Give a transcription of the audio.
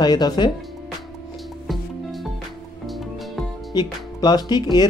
सहायता से एक प्लास्टिक एयर।